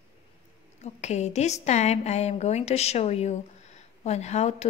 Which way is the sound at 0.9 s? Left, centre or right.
Left.